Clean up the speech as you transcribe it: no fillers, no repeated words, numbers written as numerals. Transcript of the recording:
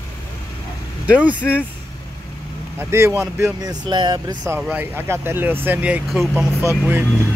Deuces. I did want to build me a slab, but it's all right. I got that little 78 coupe I'ma fuck with.